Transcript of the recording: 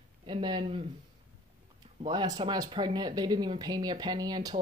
And then last time I was pregnant, they didn't even pay me a penny until